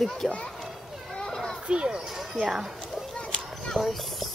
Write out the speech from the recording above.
느껴. Feel. Yeah.